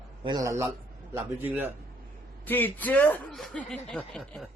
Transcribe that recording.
ไม่หลับหลับหลับจริงๆเลย Teacher.